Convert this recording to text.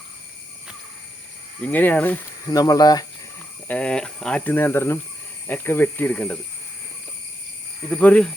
ഇങ്ങനെയാണ് നമ്മളുടെ ആറ്റുനേന്ത്രനും ഒക്കെ വെട്ടിയെടുക്കേണ്ടത്. ഇതിപ്പോൾ ഒരു